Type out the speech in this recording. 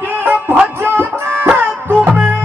के भजन तुम।